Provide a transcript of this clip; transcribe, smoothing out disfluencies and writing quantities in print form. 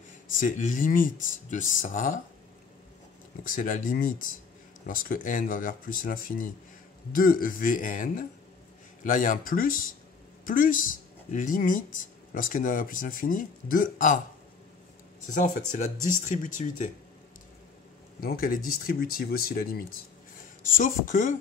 C'est limite de ça. Donc c'est la limite lorsque n va vers plus l'infini de Vn. Là, il y a un plus, plus limite lorsque n va vers plus l'infini de A. C'est ça en fait, c'est la distributivité. Donc elle est distributive aussi, la limite. Sauf que